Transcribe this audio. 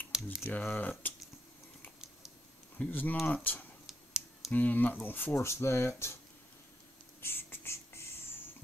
He's not, I'm not going to force that.